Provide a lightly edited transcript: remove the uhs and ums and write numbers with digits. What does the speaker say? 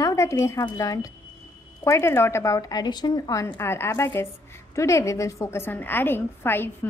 Now that we have learned quite a lot about addition on our abacus, today we will focus on adding 5